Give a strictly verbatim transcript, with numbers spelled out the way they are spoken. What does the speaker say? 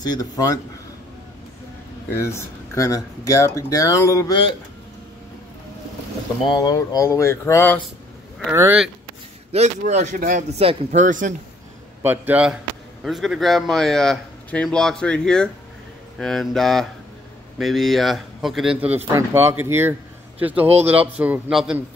See, the front is kind of gapping down a little bit. Got them all out all the way across. All right, this is where I should have the second person, but uh, I'm just gonna grab my uh, chain blocks right here and uh, maybe uh, hook it into this front pocket here just to hold it up so nothing